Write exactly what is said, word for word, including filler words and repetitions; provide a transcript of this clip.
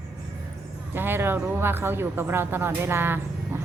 จะให้เรารู้ว่าเขาอยู่กับเราตลอดเวลานะคะ